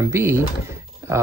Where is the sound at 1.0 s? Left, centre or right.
Centre.